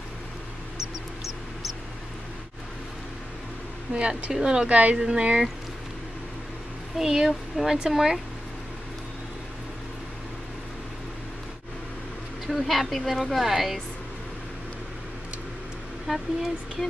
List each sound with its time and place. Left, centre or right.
0.7 s a sound: centre
3.9 s speech: right
7.0 s speech: centre
12.4 s a woman's voice: centre
16.1 s speech: centre